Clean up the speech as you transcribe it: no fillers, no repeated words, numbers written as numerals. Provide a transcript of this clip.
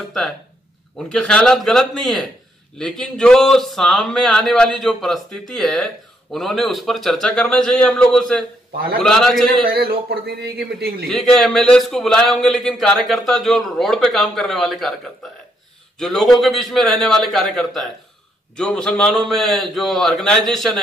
सकता है, उनके ख्यालात गलत नहीं है, लेकिन जो सामने आने वाली जो परिस्थिति है उन्होंने उस पर चर्चा करना चाहिए, हम लोगों से बुलाना चाहिए। पहले लोक प्रतिनिधि की मीटिंग ली, ठीक है, एमएलए को बुलाए होंगे, लेकिन कार्यकर्ता जो रोड पे काम करने वाले कार्यकर्ता है, जो लोगों के बीच में रहने वाले कार्यकर्ता है, जो मुसलमानों में जो ऑर्गेनाइजेशन है।